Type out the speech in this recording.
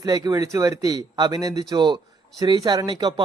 ലേക്ക് വിളിച്ചു വരുത്തി അഭിനന്ദിച്ചു. ശ്രീചരണിക്കൊപ്പം.